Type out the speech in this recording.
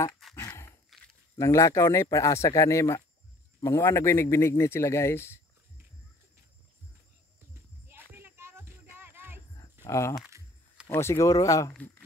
Nang lakaw ni paasa ka ni manguan na binignit sila, guys. Ah. Oh, siguro ah.